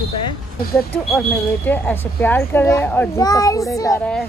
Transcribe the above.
गट्टू और मेरे बेटे ऐसे प्यार कर रहे हैं और दीपक उड़े जा रहा है।